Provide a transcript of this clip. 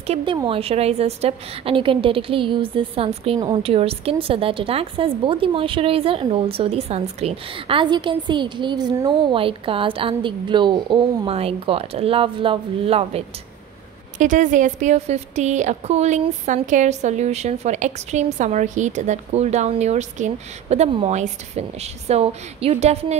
Skip the moisturizer step and you can directly use this sunscreen onto your skin so that it acts as both the moisturizer and also the sunscreen. As you can see, it leaves no white cast and the glow. Oh my god, love, love, love it. It is the SPF 50, a cooling suncare solution for extreme summer heat that cool down your skin with a moist finish. So you definitely